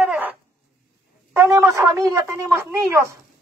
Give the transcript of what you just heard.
Tenemos familia, tenemos niños.